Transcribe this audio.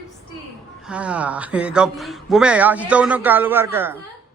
हा, हे गप भूमे, अशी चव नको घालू बर का.